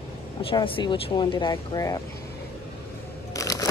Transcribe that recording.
I'm trying to see which one did I grab.